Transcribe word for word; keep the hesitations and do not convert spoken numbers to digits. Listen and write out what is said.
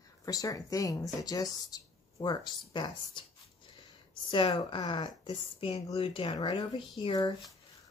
For certain things, it just works best. So uh, this is being glued down right over here.